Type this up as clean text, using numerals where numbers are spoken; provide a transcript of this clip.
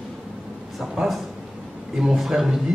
Ça passe. Et mon frère lui dit,